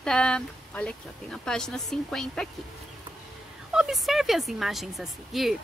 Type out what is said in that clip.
Olha aqui, ó, tem a página 50 aqui. Observe as imagens a seguir.